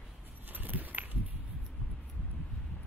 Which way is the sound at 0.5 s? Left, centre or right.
Right.